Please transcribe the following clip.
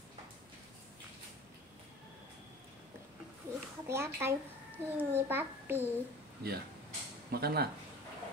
Papi akan ini papi. Ya, makanlah.